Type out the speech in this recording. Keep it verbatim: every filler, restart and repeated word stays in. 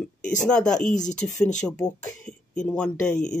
It's not that easy to finish a book in one day.